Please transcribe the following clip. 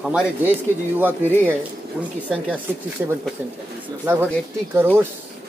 हमारे देश की जो युवा पीढ़ी है उनकी संख्या 67% है। लगभग 80 करोड़।